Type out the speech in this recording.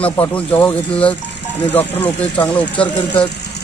पाठवून जबाब घेतलेले आहेत आणि डॉक्टर लोक चांगला उपचार करीत आहेत.